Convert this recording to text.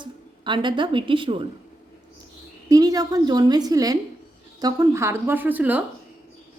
Under the British rule. তিনি যখন জন্মেছিলেন, তখন ভারতবর্ষ ছিল।